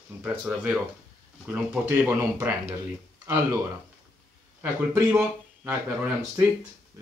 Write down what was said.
Un prezzo davvero in cui non potevo non prenderli. Allora, ecco il primo, Nightmare on Elm Street.